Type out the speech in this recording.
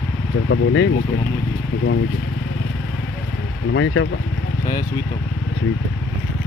Dari Tabone mau ke Mamuju. Mau ke Mamuju. Namanya siapa, Pak? Saya Suwito. Suwito.